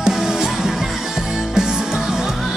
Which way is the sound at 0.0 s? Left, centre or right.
Centre.